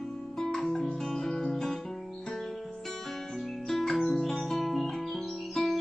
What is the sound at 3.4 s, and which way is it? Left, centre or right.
Music, centre.